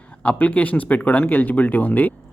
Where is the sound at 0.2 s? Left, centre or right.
Left.